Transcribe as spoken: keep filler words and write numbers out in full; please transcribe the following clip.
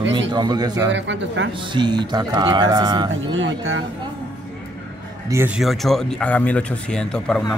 Hamburguesa. ¿Cuánto está? Sí, está cara. Está sesenta y uno, está. dieciocho, haga mil ochocientos para una.